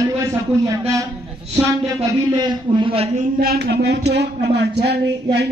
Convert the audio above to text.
Waliweza kuiandaa. Asante kwa vile uliwalinda na moto na maajali ya aina.